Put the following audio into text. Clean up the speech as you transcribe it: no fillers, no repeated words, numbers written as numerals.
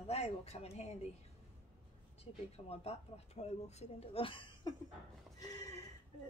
They will come in handy. Too big for my butt, but I probably will fit into them.